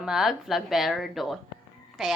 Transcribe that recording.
Mag-flag bearer doon. Kaya